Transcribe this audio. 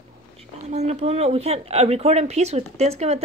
Chingada madre, no puedo, we can't record in peace. Tienes que meter.